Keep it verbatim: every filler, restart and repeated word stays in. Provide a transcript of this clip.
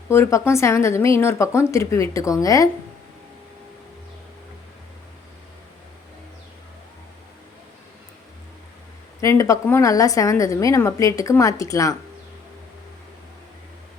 ஒரு பக்கம் செவந்ததுமே இன்னொரு பக்கம் திருப்பி விட்டுக்கோங்க. ரெண்டு பக்கமும் நல்லா செவந்ததுமே நம்ம பிளேட்டுக்கு மாற்றிக்கலாம்.